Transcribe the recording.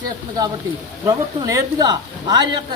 చేస్తుంది. కాబట్టి ప్రభుత్వం నేరుగా ఆయన యొక్క